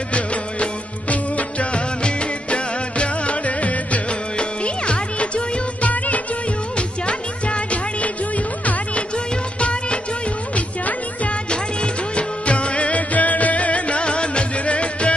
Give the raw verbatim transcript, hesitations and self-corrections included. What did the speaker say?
જોયું, ઊંચા નીચા ઝાડે જોયું. એ આરે જોયું, પારે જોયું, ઊંચા નીચા ઝાડે જોયું. આરે જોયું, પારે જોયું, ઊંચા નીચા ઝાડે જોયું. ક્યાંય જડે ના નજરે.